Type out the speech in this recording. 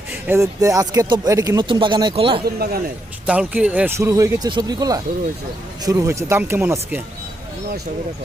আজকে তো এটা কি নতুন বাগানে কলা? নতুন বাগানে। তাহলে কি শুরু হয়ে গেছে সবজি কলা? শুরু হয়েছে। শুরু হয়েছে। দাম কেমন আজকে? 900 করে।